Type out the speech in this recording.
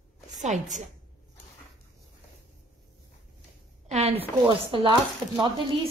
Side से। And of course, the last but not the least.